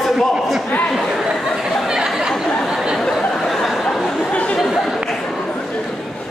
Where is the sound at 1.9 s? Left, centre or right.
Centre.